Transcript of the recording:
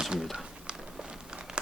입니다.